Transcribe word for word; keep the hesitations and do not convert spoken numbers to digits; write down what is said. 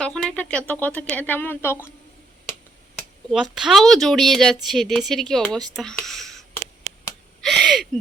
তখন একটা কত কথা তেমন তখন কথাও জড়িয়ে যাচ্ছে, দেশের কি অবস্থা।